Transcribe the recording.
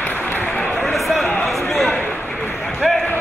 Turn us up. Let's go.